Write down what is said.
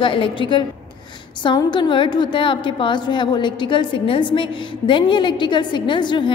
Electrical sound convert होता है आपके पास जो है वो इलेक्ट्रिकल सिग्नल्स में। Then ये इलेक्ट्रिकल सिग्नल्स जो हैं।